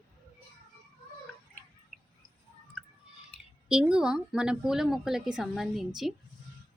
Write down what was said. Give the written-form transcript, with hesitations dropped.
ఇంగువ మన పూల మొక్కలకి సంబంధించి.